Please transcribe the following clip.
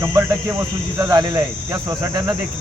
100% वसूल जिचा झालेला आहे त्या सोसायट्यांना देखील.